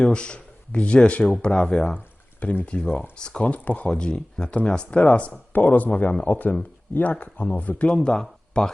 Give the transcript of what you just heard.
Już, gdzie się uprawia Primitivo, skąd pochodzi. Natomiast teraz porozmawiamy o tym, jak ono wygląda, pachnie.